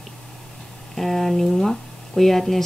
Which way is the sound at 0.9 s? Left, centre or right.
Centre.